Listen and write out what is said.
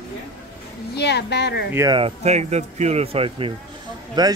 Yeah, better. Yeah, take that purified milk. Weź.